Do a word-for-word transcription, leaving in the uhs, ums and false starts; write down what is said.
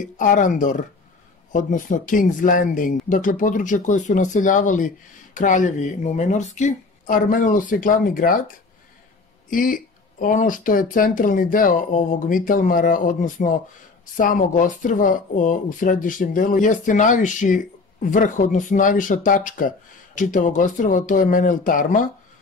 Arandor, odnosno King's Landing, dakle područje koje su naseljavali kraljevi numenorski. Armenelos je glavni grad i ono što je centralni deo ovog Mitelmara, odnosno samog ostrva u središnjem delu, jeste najviši vrh, odnosno najviša tačka čitavog ostrva, to je Meneltarma.